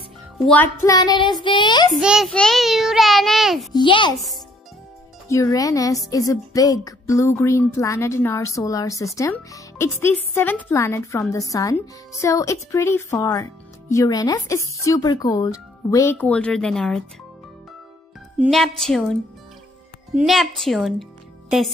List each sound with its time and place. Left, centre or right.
0.5 s speech: centre
2.0 s child singing: centre
3.7 s speech: centre
5.3 s speech: centre
18.4 s child singing: centre